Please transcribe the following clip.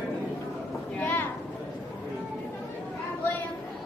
Yeah.